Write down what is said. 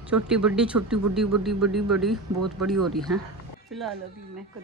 छोटी बड्डी, छोटी बड्डी, बड्डी बड्डी बड़ी, बहुत बड़ी हो रही है। फिलहाल अभी मैं कर